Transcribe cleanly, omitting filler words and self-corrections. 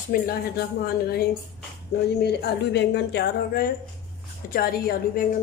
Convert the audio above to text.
बिस्मिल्लाहिर्रहमानिर्रहीम। लो जी, मेरे आलू बैंगन तैयार हो गए, अचारी आलू बैंगन।